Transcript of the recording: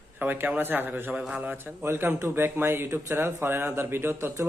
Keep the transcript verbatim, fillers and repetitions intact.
সবাই কেমন আছে? আশা করি সবাই ভালো আছেন। Welcome to back my YouTube channel for another video. তো চলুন।